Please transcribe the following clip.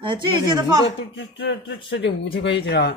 哎，这一届的放。这吃就5000块钱了。